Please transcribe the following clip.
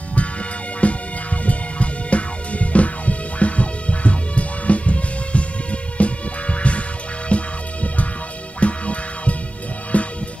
(no speech)